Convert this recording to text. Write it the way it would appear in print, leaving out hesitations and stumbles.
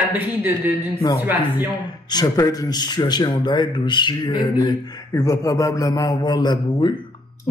L'abri d'une situation. Ça peut être une situation d'aide aussi. Ben oui. Il va probablement avoir la bouée.